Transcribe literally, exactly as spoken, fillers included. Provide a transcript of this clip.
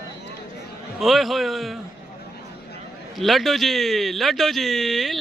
ओए होए होए, लड्डू जी लड्डू जी।